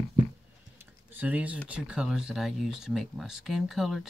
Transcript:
So these are two colors that I use to make my skin color.